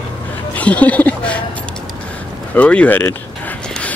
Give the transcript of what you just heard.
Where are you headed?